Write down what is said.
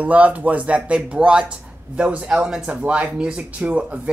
Loved was that they brought those elements of live music to a